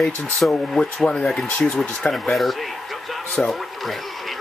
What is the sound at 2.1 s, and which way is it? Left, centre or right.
Speech, centre.